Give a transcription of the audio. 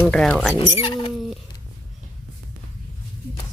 เราอันนี้